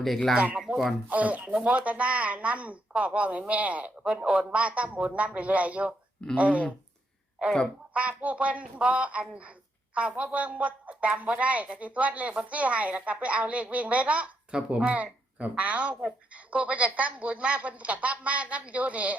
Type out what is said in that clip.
เลขล่างก่อน เออ ครับ อนุโมทนานำพ่อพ่อแม่แม่เพิ่นโอนมาทำบุญนำเรื่อยๆอยู่ อืม เออ เออ ครับ ถ้าผู้เพิ่นบ่อันเข้ามาเบิ่งบ่จำบ่ได้ก็สิทวนเลขบัญชีให้แล้วก็ไปเอาเลขวิ่งเลยเนาะ ครับผม เออ ครับ เอาผู้เพิ่นจะทำบุญมาเพิ่นก็ทับมานำอยู่นี่